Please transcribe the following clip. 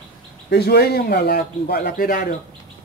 Cây duối nhưng mà là gọi là cây đa được.